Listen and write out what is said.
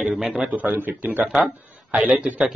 Agreement में 2015 का था। हाईलाइट इसका।